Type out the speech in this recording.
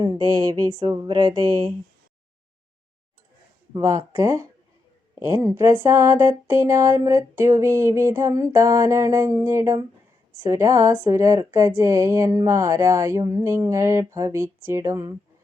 ദേവി സുവ്രതേ. വാക്ക്: N പ്രസാദത്തിനാൽ മൃത്യുവീവിധം താനണഞ്ഞിടും. സുരാസുരർക്കജേയന്മാരായും നിങ്ങൾ ഭവിച്ചിടും.